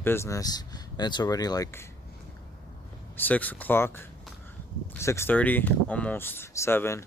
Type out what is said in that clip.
Business, and it's already like 6 o'clock, 6:30, almost 7.